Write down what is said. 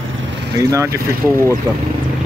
E na onde ficou outra.